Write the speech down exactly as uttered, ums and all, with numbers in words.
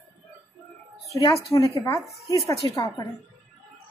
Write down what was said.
सूर्यास्त होने के बाद ही इसका छिड़काव करें।